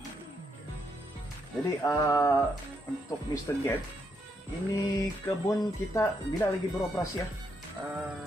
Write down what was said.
Jadi untuk Mr. Gab, ini kebun kita bila lagi beroperasi ya?